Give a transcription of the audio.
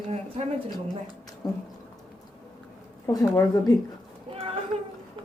삶의 질이 높네. 평생 월급이.